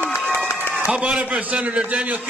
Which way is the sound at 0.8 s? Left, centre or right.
Right.